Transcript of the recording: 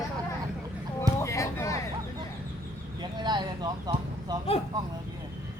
เถียงไม่ได้เลยสองกล้องเลยพี่